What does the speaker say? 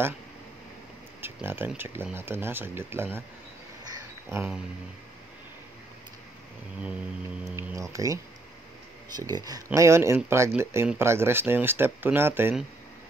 Check natin, check lang natin ha, saglit lang ha. Okay. Sige. Ngayon, in progress na yung step 2 natin.